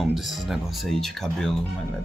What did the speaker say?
Desses negócios aí de cabelo, mas não é.